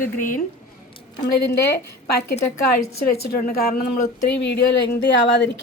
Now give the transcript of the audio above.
Green. നമ്മളിതിന്റെ പാക്കറ്റൊക്കെ അഴിച്ച് വെച്ചിട്ടുണ്ട്, കാരണം നമ്മൾ ഒത്തിരി വീഡിയോ ലെങ്തി ആവാതിരിക്കാൻ.